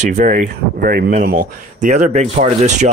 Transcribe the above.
Very, very minimal. The other big part of this job